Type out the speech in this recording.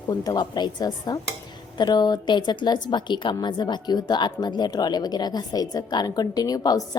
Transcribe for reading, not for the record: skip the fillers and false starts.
कोणतं वापरायचं असं. तर त्याच्यातलंच बाकी काम माझं बाकी होतं, आतमधल्या ट्रॉल्या वगैरे घासायचं, कारण कंटिन्यू पाऊस.